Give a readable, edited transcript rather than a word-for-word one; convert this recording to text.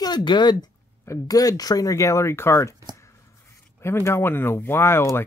Get a good trainer gallery card. We haven't got one in a while.